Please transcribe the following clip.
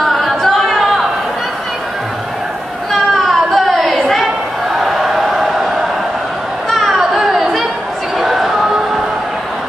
좋아요. 하나, 둘, 셋. 하나, 둘, 셋. 지금.